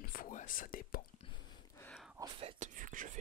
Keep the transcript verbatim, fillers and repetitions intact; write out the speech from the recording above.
Une fois, ça dépend. En fait, vu que je fais